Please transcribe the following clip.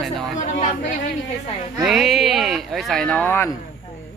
ใส่นอน ตัวดำๆก็ยังไม่มีใครใส่ นี่ไว้ใส่นอน